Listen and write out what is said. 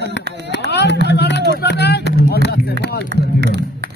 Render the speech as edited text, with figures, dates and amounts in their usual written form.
30 run.